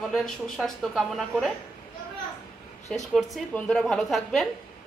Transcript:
সকলের সুস্বাস্থ্য কামনা করে শেষ করছি। বন্ধুরা ভালো থাকবেন।